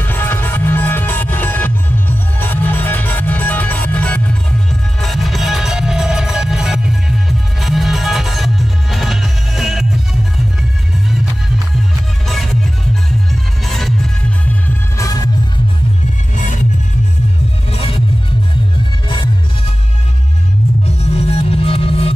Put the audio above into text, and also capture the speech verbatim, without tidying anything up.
(no speech)